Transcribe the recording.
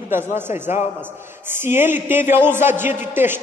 Das nossas almas. Se ele teve a ousadia de testar